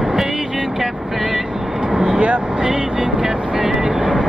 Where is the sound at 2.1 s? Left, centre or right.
Right.